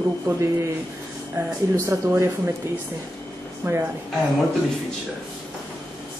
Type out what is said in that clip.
Gruppo di illustratori e fumettisti, magari. È molto difficile.